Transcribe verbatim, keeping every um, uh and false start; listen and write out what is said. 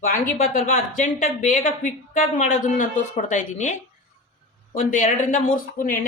ವಾಂಗಿಬಾತ್ ಅಲ್ವಾ, ಅರ್ಜೆಂಟಾಗಿ ಬೇಗ ಕ್ವಿಕ್ಕಾಗಿ ಮಾಡೋದನ್ನ ನಾನು ತೋರಿಸ್ಕೊಡ್ತಾ ಇದ್ದೀನಿ. ಒಂದು ಎರಡರಿಂದ ಮೂರು ಸ್ಪೂನ್ ಎಣ್ಣೆ.